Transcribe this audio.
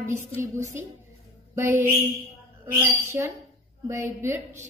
Distribusi by election by birth.